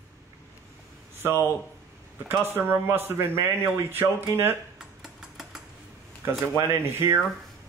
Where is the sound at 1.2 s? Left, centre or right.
Right.